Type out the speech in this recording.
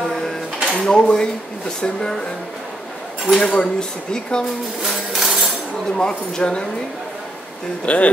In Norway in December, and we have our new CD coming on the mark in January. The